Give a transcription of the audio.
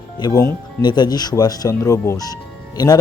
এবং নেতাজি সুভাষচন্দ্র বোস। এনারা।